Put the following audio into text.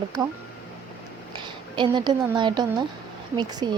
കൊടുക്കാം. എന്നിട്ട് നന്നായിട്ടൊന്ന് മിക്സ് ചെയ്യുക.